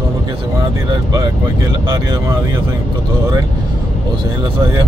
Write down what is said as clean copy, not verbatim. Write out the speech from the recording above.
Son los que se van a tirar para cualquier área de Manatí, sea en Coto Dorel o sea en las áreas.